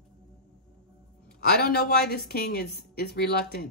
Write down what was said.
I don't know why this king is reluctant.